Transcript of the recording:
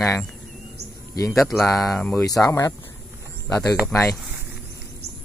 Ngàn, diện tích là 16 m, là từ cọc này.